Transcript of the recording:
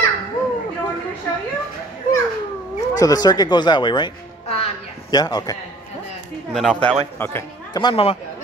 You don't want me to show you? So the circuit goes that way, right? Yes. Yeah? Okay. And then off that way? Okay. Come on, Mama.